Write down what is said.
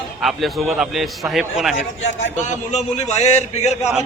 आपल्यासोबत आपले साहेब पण आहेत. मुलं मुली बाहेर बिगर कामाची.